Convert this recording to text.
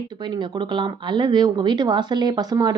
போய் நீங்கள் கொடுக்கலாம். அல்லது உங்கள் வீட்டு வாசல்லே பசுமாடு.